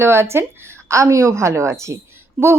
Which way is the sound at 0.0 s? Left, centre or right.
Right.